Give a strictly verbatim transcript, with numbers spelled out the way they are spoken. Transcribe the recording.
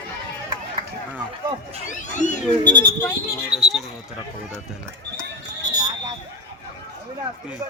ಹಾಂ, ಅವ್ರು ಎಷ್ಟೊತ್ತಿಗೆ ಹೋಗ್ತಾರಪ್ಪ ಗೊತ್ತಾಗ್ತಾ ಇಲ್ಲ. ಹ್ಞೂ.